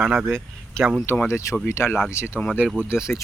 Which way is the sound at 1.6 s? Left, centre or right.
Left.